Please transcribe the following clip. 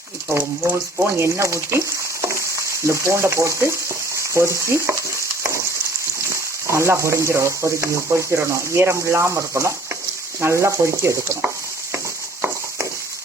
இப்போ 3 ஸ்பூன் எண்ணெய் ஊற்றி இந்த பூண்டை போட்டு பொரித்து நல்லா பொரிச்சிடணும். ஈரம் இல்லாமல் இருக்கணும். நல்லா பொரித்து எடுக்கணும்.